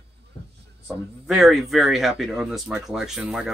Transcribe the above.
So I'm very, very happy to own this in my collection. Like I